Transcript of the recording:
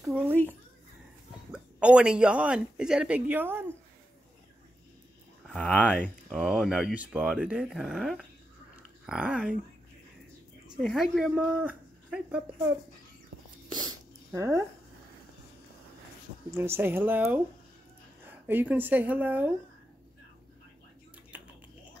Drooly. Oh, and a yawn. Is that a big yawn? Hi. Oh, now you spotted it, huh? Hi. Say hi, Grandma. Hi, Papa. Huh? You gonna say hello? Are you gonna say hello?